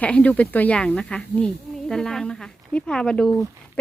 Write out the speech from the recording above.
แคะให้ดูเป็นตัวอย่างนะคะ นี่ด้านล่างนะคะ ที่พามาดู